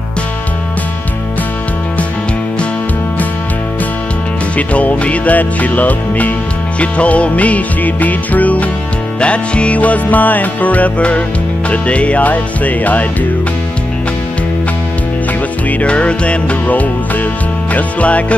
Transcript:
She told me that she loved me, she told me she'd be true, that she was mine forever, the day I'd say I do. She was sweeter than the roses, just like a